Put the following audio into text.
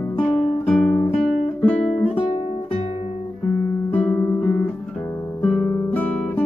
(no speech)